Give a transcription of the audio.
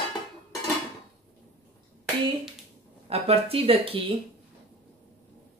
E a partir daqui,